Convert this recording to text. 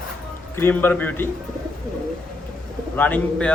Cream bar beauty running pair.